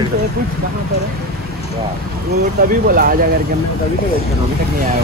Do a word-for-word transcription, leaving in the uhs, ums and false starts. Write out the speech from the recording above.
कुछ कहाँ पर है वो तभी बोला आ जा करके, मैं तभी तो वेट कर रहा हूँ, अभी तक नहीं आया।